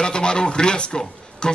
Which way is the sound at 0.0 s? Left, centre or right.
Left.